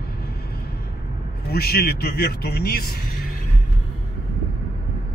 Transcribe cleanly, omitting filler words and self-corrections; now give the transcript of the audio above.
В ущелье то вверх, то вниз.